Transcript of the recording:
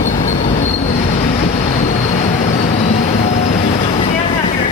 (no speech)